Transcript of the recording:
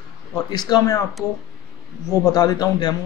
और इसका मैं आपको वो बता देता हूँ डेमो।